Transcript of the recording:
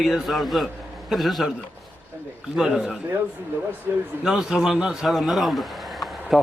Sardı. Hepsini sardı. Kızlar da sardı. Beyaz üzüm de var, siyah üzüm. Yalnız saranları aldık.